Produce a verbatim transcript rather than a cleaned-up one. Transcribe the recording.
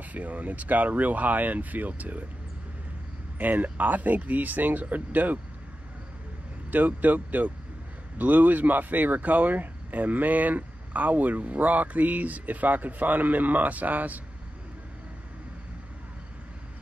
Feeling. It's got a real high-end feel to it. And I think these things are dope. Dope, dope, dope. Blue is my favorite color, and man, I would rock these if I could find them in my size.